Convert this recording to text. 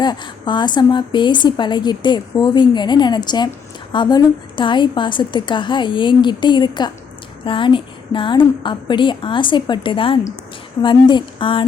பாசமா பேசி பழகிட்டு போவீங்கன்னு நினைச்சேன். அவளும் தாய் பாசத்துக்காக ஏங்கிட்டு இருக்கா. ராணி: நானும் அப்படி ஆசைப்பட்டுதான் வந்தேன். ஆனா.